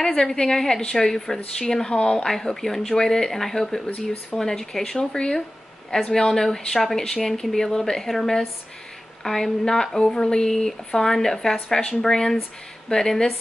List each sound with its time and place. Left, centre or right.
0.2 s speech: centre
2.0 s speech: left
2.2 s speech: centre